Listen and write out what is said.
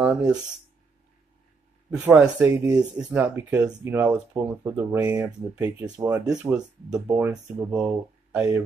Honest, before I say this, it's not because, you know, I was pulling for the Rams and the Patriots won. This was the boring Super Bowl I ever.